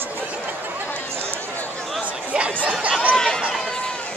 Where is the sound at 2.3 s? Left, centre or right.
Right.